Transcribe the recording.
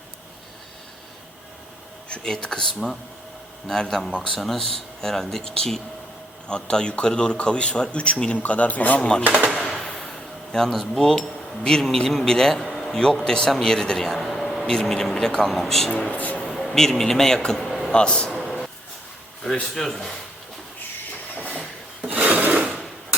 Şu et kısmı nereden baksanız herhalde 2, hatta yukarı doğru kavis var. 3 milim kadar falan var. Yalnız bu 1 milim bile yok desem yeridir yani. 1 milim bile kalmamış. Evet. 1 milime yakın. Az. Besliyoruz mu?